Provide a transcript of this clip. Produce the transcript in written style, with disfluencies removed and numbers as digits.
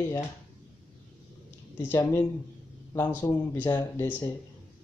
Ya. Dijamin langsung bisa DC.